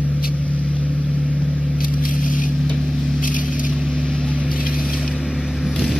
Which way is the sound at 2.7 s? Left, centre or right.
Centre.